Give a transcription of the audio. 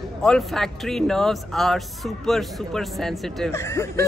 Olfactory nerves are super, super sensitive.